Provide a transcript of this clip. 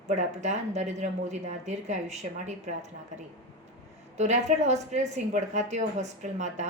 વડાપ્રધાન નરેન્દ્ર મોદીના દીર્ઘાયુષ્ય માટે પ્રાર્થના કરી. તો રેફરલ હોસ્પિટલ સિંગવડ ખાતે હોસ્પિટલમાં.